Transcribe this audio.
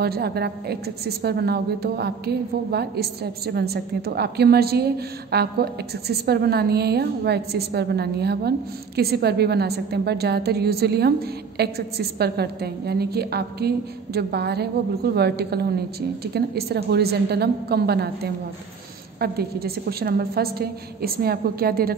और अगर आप एक्स एक्सिस पर बनाओगे तो आपके वो बार इस टाइप से बन सकती हैं। तो आपकी मर्जी है, आपको एक्स एक्सिस पर बनानी है या वाई एक्सिस पर बनानी है, अपन किसी पर भी बना सकते हैं, बट ज़्यादातर यूजुअली हम एक्स एक्सिस पर करते हैं, यानी कि आपकी जो बार है वो बिल्कुल वर्टिकल होनी चाहिए, ठीक है ना। इस तरह हॉरिजॉन्टल हम कम बनाते हैं बहुत। अब देखिए जैसे question number first है, इसमें आपको क्या दे रखा।